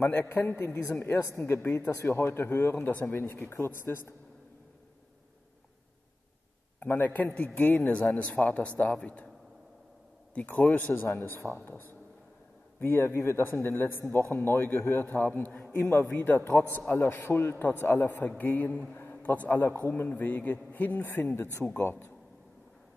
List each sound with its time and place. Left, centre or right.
0.0 s a man's voice: left
6.8 s a man's voice: left
10.3 s a man's voice: left